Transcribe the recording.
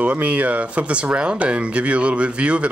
Let me flip this around and give you a little bit of view of it.